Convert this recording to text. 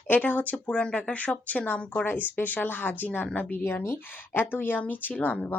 এটা হচ্ছে পুরান ঢাকার সবচেয়ে নামকরা স্পেশাল হাজি নান্না বিরিয়ানি। এত ইয়ামি ছিল, আমি।